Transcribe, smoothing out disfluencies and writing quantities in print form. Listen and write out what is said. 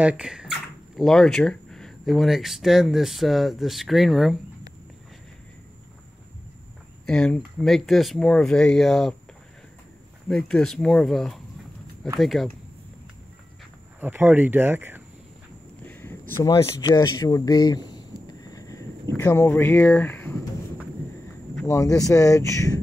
Deck larger. They want to extend this this green room and make this more of a I think a party deck. So my suggestion would be come over here along this edge.